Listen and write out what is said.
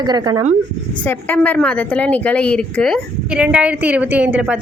கிரகணம் செப்டம்பர் மாதத்தில் நிகழ இருக்கு. 2025.